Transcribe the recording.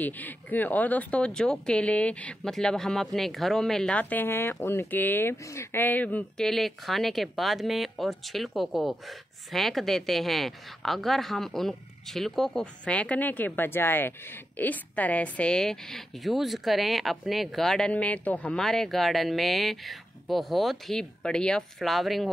और दोस्तों जो केले मतलब हम अपने घरों में लाते हैं उनके केले खाने के बाद में और छिलकों को फेंक देते हैं, अगर हम उन छिलकों को फेंकने के बजाय इस तरह से यूज़ करें अपने गार्डन में तो हमारे गार्डन में बहुत ही बढ़िया फ्लावरिंग।